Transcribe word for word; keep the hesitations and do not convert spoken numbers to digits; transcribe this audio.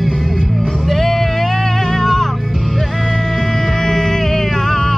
Yeah. Yeah.